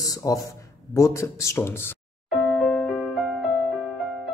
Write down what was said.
Of both stones.